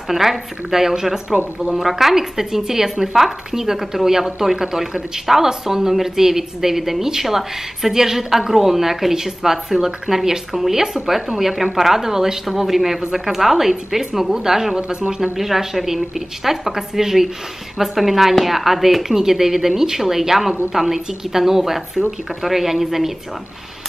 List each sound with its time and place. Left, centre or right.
0.1 s a woman's voice: centre
15.3 s a woman's voice: centre